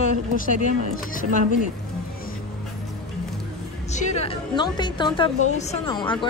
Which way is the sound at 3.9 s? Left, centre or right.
Left.